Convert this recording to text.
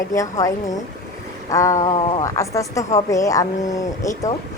Idea হয়নি, আস্তে আস্তে হবে। আমি এই তো।